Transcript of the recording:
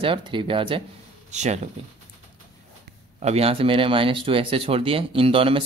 जाए और 3 भी आ जाए। चलो भाई अब यहाँ से मैंने -2 ऐसे छोड़ दिए, इन दोनों में।